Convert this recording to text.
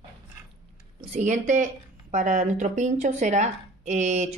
Lo siguiente para nuestro pincho será.